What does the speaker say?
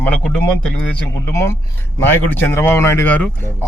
మన కుటుంబం తెలుగుదేశం కుటుంబం, నాయకుడు చంద్రబాబు నాయుడు గారు.